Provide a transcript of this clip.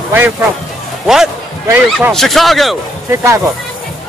Where are you from? What? Where are you from? Chicago. Chicago.